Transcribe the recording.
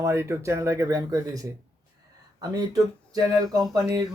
আমার ইউটিউব চ্যানেলটাকে ব্যান করে দিয়েছে। আমি ইউটিউব চ্যানেল কোম্পানির।